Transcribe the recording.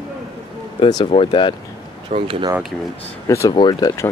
Let's avoid that. Drunken arguments. Let's avoid that.